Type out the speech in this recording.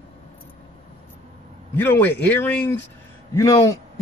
You don't wear earrings. You don't.